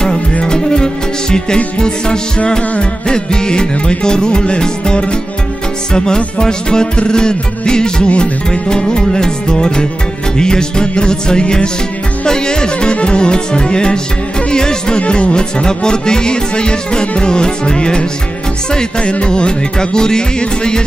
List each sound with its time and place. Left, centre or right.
0.0 s music: centre